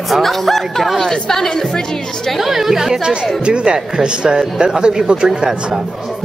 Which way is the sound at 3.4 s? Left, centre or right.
Right.